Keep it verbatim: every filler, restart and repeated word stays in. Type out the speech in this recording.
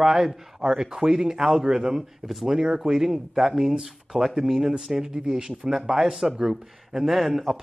Our equating algorithm. If it's linear equating, that means collect the mean and the standard deviation from that bias subgroup, and then apply.